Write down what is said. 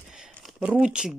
Ручек.